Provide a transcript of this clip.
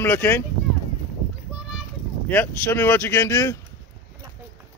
Looking. Yep, show me what you can do.